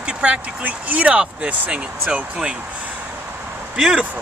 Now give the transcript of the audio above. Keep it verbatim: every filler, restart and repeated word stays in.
You could practically eat off this thing, it's so clean. Beautiful.